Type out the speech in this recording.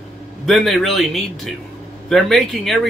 than they really need to. They're making every